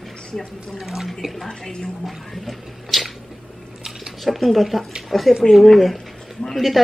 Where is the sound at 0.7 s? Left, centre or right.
Centre.